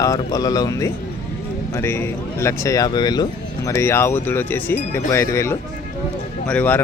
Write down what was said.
6 పళ్ళలో ఉంది. మరి 1,50,000. మరి ఆవు దూడ వచ్చేసి 75,000. మరి వారం.